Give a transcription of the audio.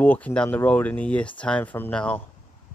Walking down the road in a year's time from now.